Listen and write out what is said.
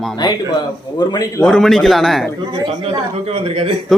Night 1 மணிக்கு. 1 மணிக்கலாண்ணே. தூக்கம் வந்திருக்காது.